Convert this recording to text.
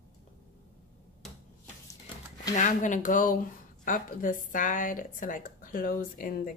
Now I'm gonna go up the side to like close in the